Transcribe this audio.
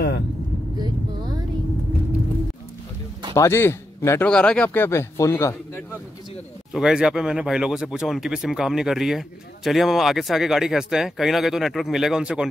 Good morning. पाजी network आ रहा है क्या आपके यहाँ पे फोन का? तो गाइस यहाँ पे मैंने भाई लोगों से पूछा, उनकी भी सिम काम नहीं कर रही है। चलिए हम आगे से आगे गाड़ी खींचते हैं, कहीं ना कहीं तो नेटवर्क मिलेगा, उनसे।